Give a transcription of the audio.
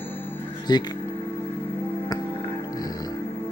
He.